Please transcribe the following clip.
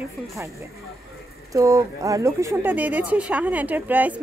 ফুল থাকবে। তো লোকেশনটা দিয়ে দিচ্ছি, শাহান এন্টারপ্রাইজ।